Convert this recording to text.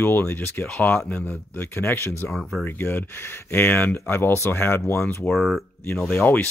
And they just get hot, and then the connections aren't very good. And I've also had ones where, you know, they always